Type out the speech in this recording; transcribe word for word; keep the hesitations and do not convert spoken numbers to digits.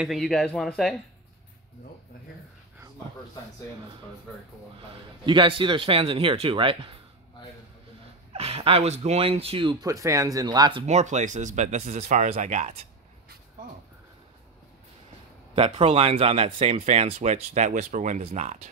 Anything you guys want to say? Nope, not here. This is my first time seeing this, but it's very cool. I'm glad I got You guys see there's fans in here too, right? I didn't look in there. I was going to put fans in lots of more places, but this is as far as I got. Oh. That ProLine's on that same fan switch. That WhisperWind is not.